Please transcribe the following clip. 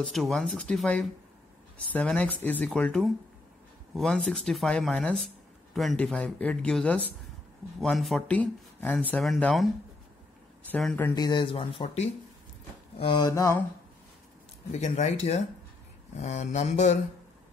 To 165, 7x is equal to 165 minus 25. It gives us 140, and 7 down, 720 is 140. Now we can write here number